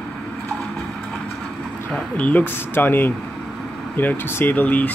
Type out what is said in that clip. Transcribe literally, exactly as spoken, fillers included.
Yeah, it looks stunning, you know, to say the least.